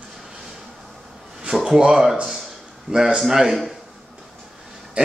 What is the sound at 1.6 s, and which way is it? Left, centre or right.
Speech, centre.